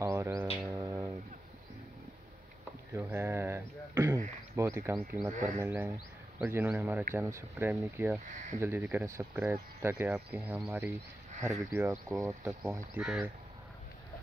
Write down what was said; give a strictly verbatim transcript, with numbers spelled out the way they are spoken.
और जो है बहुत ही कम कीमत पर मिल रहे हैं। और जिन्होंने हमारा चैनल सब्सक्राइब नहीं किया, जल्दी जल्दी करें सब्सक्राइब, ताकि आपकी हमारी हर वीडियो आपको अब तक पहुंचती रहे।